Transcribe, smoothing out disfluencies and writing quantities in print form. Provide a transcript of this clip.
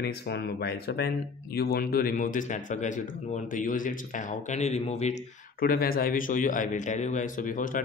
Phone mobile. So when you want to remove this network guys, you don't want to use it, so how can you remove it? Today friends, I will show you, I will tell you guys. So before starting